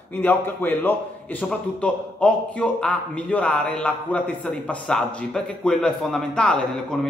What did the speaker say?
Quindi occhio a quello e soprattutto occhio a migliorare l'accuratezza dei passaggi, perché quello è fondamentale nell'economia.